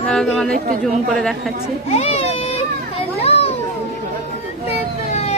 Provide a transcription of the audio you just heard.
তোমাদের একটু জুম করে দেখাচ্ছি।